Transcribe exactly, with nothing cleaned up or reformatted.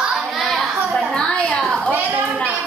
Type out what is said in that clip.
बनाया और पहना।